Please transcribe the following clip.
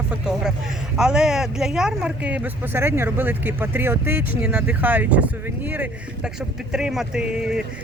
Фотограф. Але для ярмарки безпосередньо робили такі патріотичні, надихаючі сувеніри, так щоб підтримати.